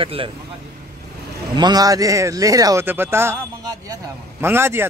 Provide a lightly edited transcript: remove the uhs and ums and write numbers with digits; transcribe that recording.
Cutler मंगा दे, ले रहा हो तो बता। हाँ, मंगा दिया था। मंगा दिया।